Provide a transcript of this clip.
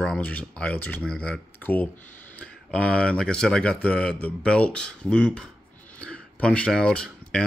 Grommets or eyelets or something like that. Cool. And like I said, I got the belt loop punched out.